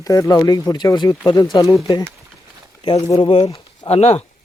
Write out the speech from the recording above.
तर लावले की पुढच्या वर्षी उत्पादन चालू होते. त्याचबरोबर अण्णा.